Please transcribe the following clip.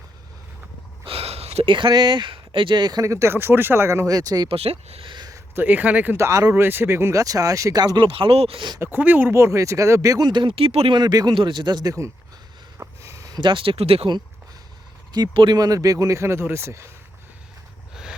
তো এখানে এই যে এখানে কিন্তু এখন সরিষা লাগানো হয়েছে এই পাশে। তো এখানে কিন্তু আরও রয়েছে বেগুন গাছ, আর সেই গাছগুলো ভালো, খুবই উর্বর হয়েছে। বেগুন দেখুন কি পরিমাণের বেগুন ধরেছে, জাস্ট দেখুন, জাস্ট একটু দেখুন কি পরিমাণের বেগুন এখানে ধরেছে।